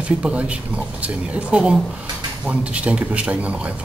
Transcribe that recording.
Feed-Bereich im OpenCNEA Forum und ich denke, wir steigen dann noch einfach.